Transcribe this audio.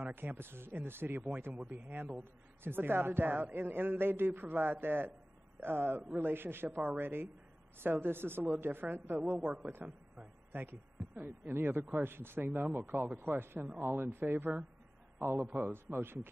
On our campuses in the city of Boynton would be handled since they are not party. Without a doubt, and they do provide that relationship already. So this is a little different, but we'll work with them. All right, thank you. All right, any other questions? Seeing none, we'll call the question. All in favor? All opposed? Motion